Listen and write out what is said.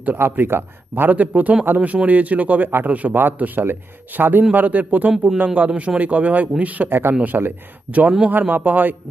উত্তর আফ্রিকা। ভারতে প্রথম আদমশুমারি হয়েছিল কবে? 1872 সালে। স্বাধীন ভারতের প্রথম পূর্ণাঙ্গ আদমশুমারি কবে হয়? 1951 সালে। জন্মহার মাপা হয়।